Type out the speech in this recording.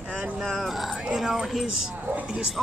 And, you know, he's